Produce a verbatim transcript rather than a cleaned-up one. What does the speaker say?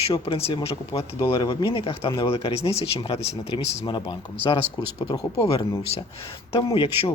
Що, в принципі, можна купувати долари в обмінниках, там невелика різниця, чим гратися на три місяці з Монобанком. Зараз курс потроху повернувся. Тому, якщо